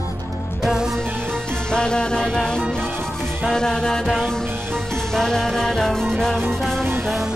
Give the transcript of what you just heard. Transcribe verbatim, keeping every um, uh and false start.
Dum, ba-da-da-dum, ba-da-da-dum, ba-da-da-dum, dum, dum, dum.